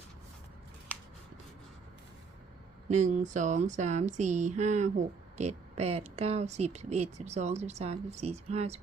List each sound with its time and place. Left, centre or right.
2.9 s speech: right